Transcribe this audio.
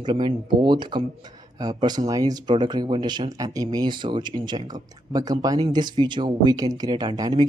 Implement both personalized product recommendation and image search in Django. By combining this feature, we can create a dynamic